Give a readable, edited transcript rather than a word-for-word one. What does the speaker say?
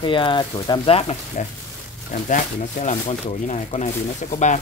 Cái chổi tam giác này, đây. Tam giác thì nó sẽ là một con chổi như này. Con này thì nó sẽ có ba.